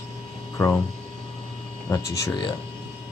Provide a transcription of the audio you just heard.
Chrome. Not too sure yet.